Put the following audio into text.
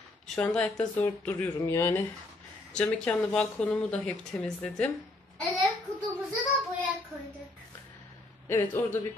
Şu anda ayakta zor duruyorum yani. Cam mekanlı balkonumu da hep temizledim. Evet, kutumuzu da buraya koyduk. Evet, orada bir